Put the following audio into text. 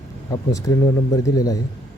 आपण स्क्रीनवर नंबर दिलेला आहे.